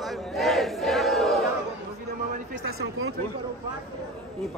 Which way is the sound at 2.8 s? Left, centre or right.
Right.